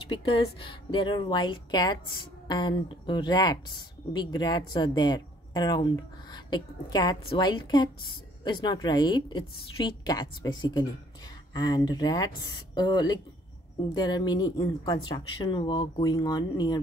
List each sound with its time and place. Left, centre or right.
0.1 s speech: left